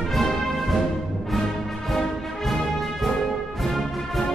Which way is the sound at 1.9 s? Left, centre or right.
Centre.